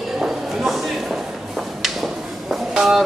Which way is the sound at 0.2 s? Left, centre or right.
Centre.